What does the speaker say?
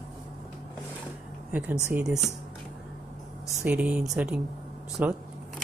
You can see this CD inserting slot.